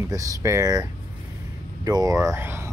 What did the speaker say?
The spare door.